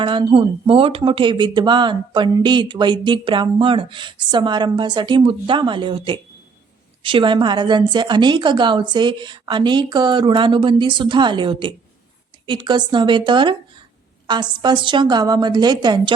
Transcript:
ठिकाणांहून मोठमोठे विद्वान, पंडित, वैदिक ब्राह्मण समारंभासाठी मुद्दाम आले होते. शिवाय महाराजांचे अनेक गावचे अनेक ऋणानुबंधी सुद्धा आले होते. इतकंच नव्हे तर आसपासच्या गावामधले त्यांच्या.